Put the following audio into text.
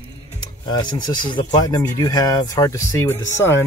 Since this is the Platinum, you do have, it's hard to see with the sun,